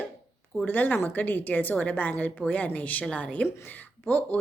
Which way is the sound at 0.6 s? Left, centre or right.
Left.